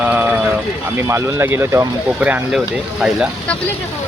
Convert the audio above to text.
आम्ही मालवणला गेलो तेव्हा कोकरे आणले होते खायला.